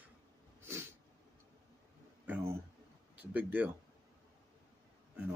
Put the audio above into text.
You know, it's a big deal. You know.